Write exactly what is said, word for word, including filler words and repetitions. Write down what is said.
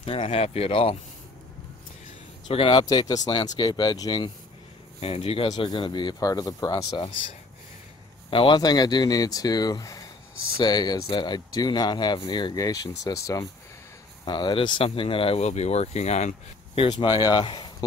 They're not happy at all. So we're gonna update this landscape edging, and you guys are gonna be a part of the process. Now, one thing I do need to say is that I do not have an irrigation system. Uh, that is something that I will be working on. Here's my uh,